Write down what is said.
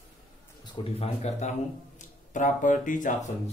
उसको डिफाइन करता हूं। Properties of solution.